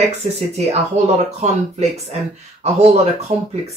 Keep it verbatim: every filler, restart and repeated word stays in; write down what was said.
Complexity, a whole lot of conflicts and a whole lot of complex.